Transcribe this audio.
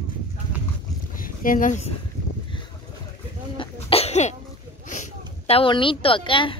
Sí, entonces. Está bonito acá.